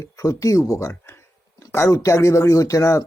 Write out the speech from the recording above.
সত্যিই উপকার। কারোর চাকরি বাকরি হচ্ছে না।